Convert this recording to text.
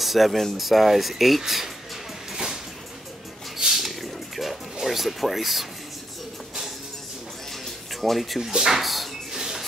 7, size 8. Let's see what we got. Where's the price? 22 bucks.